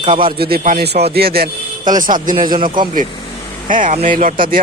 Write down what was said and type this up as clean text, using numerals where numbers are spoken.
খাবার যদি পানি সহ দিয়ে দেন তাহলে 7 দিনের জন্য কমপ্লিট। হ্যাঁ, আপনি এই লটটা দিয়ে।